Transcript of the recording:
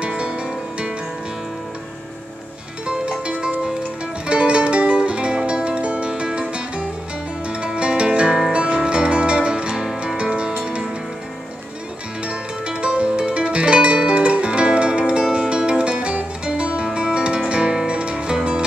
(no speech)